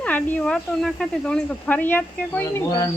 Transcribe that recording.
આડી વાતો ના ખાતી તો તો ફરિયાદ કે કોઈ નહીં કરે.